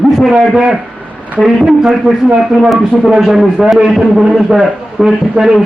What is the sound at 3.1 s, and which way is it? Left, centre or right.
A man's voice, centre.